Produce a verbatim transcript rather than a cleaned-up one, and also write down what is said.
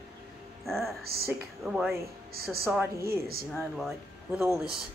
uh, sick the way society is, you know, like with all this.